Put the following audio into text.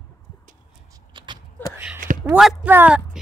What the?